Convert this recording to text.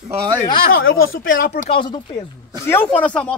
Vai. Não, eu vou superar por causa do peso. Se eu for nessa moto,